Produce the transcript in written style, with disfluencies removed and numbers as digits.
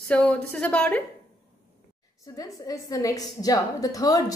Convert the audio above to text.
So this is about it. So this is the next jar, the third